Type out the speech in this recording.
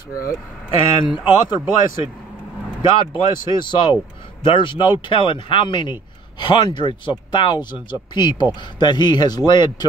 Right. And Arthur Blessitt, God bless his soul, there's no telling how many hundreds of thousands of people that he has led to